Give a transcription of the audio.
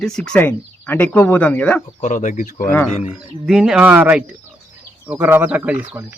6 అయింది, అంటే ఎక్కువ పోతుంది కదా. ఒక్కరో తగ్గించుకోవాలి దీన్ని. రైట్, ఒక రవ్వ తక్కువ చేసుకోవాలి.